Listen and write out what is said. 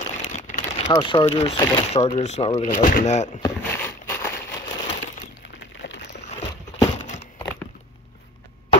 House chargers, a bunch of chargers. Not really gonna open that.